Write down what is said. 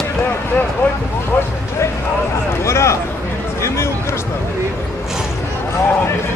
Gora, s kim mi ukršta?